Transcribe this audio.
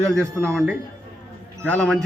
పూజలు చేస్తున్నామండి. చాలా మంచి.